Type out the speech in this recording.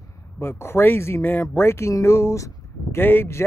But crazy, man. Breaking news. Gabe J.